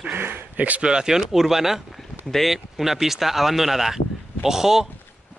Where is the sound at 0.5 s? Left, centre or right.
Right.